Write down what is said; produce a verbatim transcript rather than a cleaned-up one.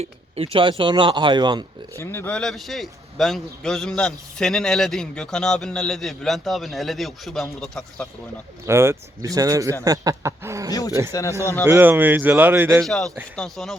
üç ay sonra hayvan. Şimdi böyle bir şey, ben gözümden senin elediğin, Gökhan abinin elediği, Bülent abinin elediği kuşu ben burada takır takır oynattım. Evet. Bir, sene Bir buçuk sene. Bir buçuk sene sonra Öyle mi? Harbiden. beş ağız kuştan sonra.